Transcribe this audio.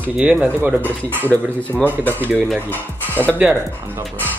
Bersihin, nanti kalau udah bersih semua kita videoin lagi. Mantap, Jar. Mantap, bro.